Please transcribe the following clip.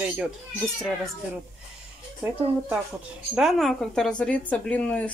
Идет, быстро разберут. Поэтому вот так вот. Да, надо как-то разориться, блинную.